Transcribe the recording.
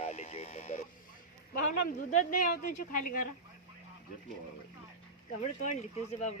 બાવલામાં દૂધ જ નહીં આવતું, શું ખાલી કરો? જેટલું આવે. હમણાં ત્રણ લીધું છે બાબુ.